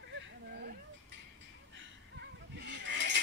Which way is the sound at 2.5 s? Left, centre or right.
Right.